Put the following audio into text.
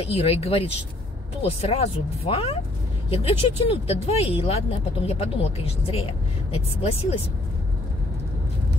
Ира и говорит, что сразу два? Я говорю, а что тянуть-то, два, и ладно. Потом я подумала, конечно, зря я на это согласилась.